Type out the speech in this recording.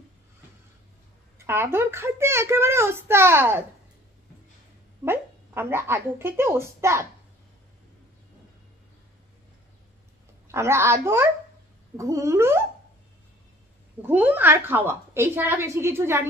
আদর খাইতে একেবারে ওস্তাদ। ভাই, আমরা আদর খেতে ওস্তাদ। আমরা আদর, ঘুমনু, ঘুম আর খাওয়া, এই ছাড়া বেশি কিছু জানি।